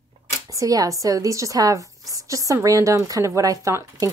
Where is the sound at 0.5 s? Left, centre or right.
Right.